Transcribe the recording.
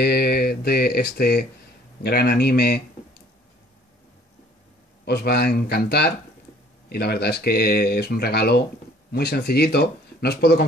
De este gran anime os va a encantar. Y la verdad es que es un regalo muy sencillito. No os puedo